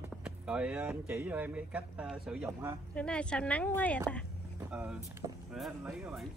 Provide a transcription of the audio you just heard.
Rồi anh chỉ cho em cái cách sử dụng ha. Bữa nay sao nắng quá vậy ta? Để anh lấy cái bản.